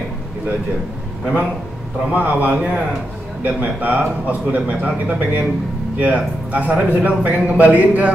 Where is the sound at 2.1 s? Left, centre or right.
Right.